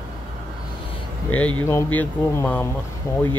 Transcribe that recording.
Yeah, you're gonna be a good mama. Oh, yeah.